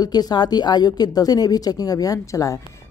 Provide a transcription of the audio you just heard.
के साथ ही आयोग के दस्ते ने भी चेकिंग अभियान चलाया।